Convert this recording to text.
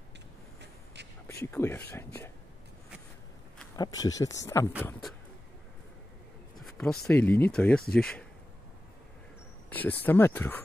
Psikuje wszędzie. A przyszedł stamtąd. W prostej linii to jest gdzieś 300 metrów.